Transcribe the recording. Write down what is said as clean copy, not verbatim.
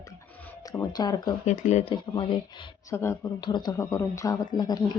तर मग 4 कप घेतले, त्याच्यामध्ये सगळं करून थोडं थोडं करून चहा ओतला, कारण की.